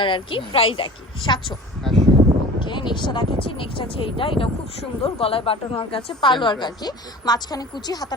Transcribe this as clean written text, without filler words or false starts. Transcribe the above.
আর কি, প্রাইস একই 700। 700। ওকে, নেক্সটটা দেখাচ্ছি। নেক্সট আছে এইটা, এটাও খুব সুন্দর, গলায় বাটন ওয়ার্ক আছে, পার্ল ওয়ার্ক আর কি, মাঝখানে কুচি, হাতা।